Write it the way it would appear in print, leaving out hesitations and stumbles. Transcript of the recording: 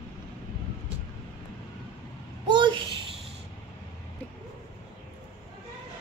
Push.